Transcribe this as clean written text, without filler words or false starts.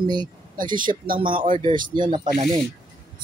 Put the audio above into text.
Nagsiship ng mga orders nyo na pananim.